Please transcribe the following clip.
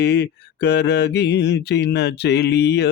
కరగించిన చెలియ.